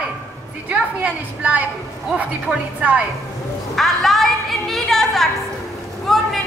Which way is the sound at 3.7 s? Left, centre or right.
Centre.